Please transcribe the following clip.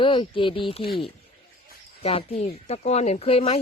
อเจดีย์ที่ จากที่แตะกอนเนี่ยเคยมา